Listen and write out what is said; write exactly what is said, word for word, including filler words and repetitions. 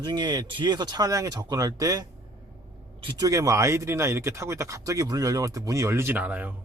나중에 뒤에서 차량에 접근할 때 뒤쪽에 뭐 아이들이나 이렇게 타고 있다 갑자기 문을 열려고 할 때 문이 열리진 않아요.